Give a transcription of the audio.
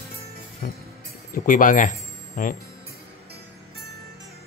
Q3000. Đấy.